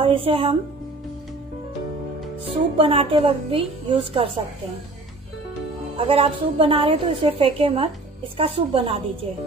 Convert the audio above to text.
और इसे हम सूप बनाते वक्त भी यूज़ कर सकते हैं। अगर आप सूप बना रहे हैं तो इसे फेंके मत, इसका सूप बना दीजिए।